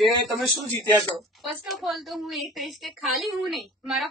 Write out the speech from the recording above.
તમે શું જીત્યા છો? First of all તો હું એ કહીશ કે ખાલી હું નહીં, મારા